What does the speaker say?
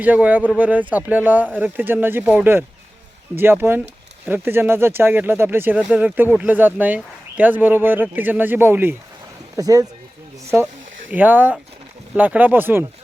च्या गोळ्याबरोबरच आपल्याला रक्तचंदनाची पावडर, जी आपण रक्तचंदनाचा चहा घेतला तर आपल्या शरीरातलं रक्त गोठलं जात नाही. त्याचबरोबर रक्तचंदनाची बाहुली, तसेच ह्या लाकडापासून.